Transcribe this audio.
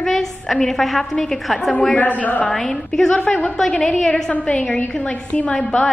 I mean, if I have to make a cut somewhere, it'll be fine. Because what if I looked like an idiot or something, or you can like see my butt?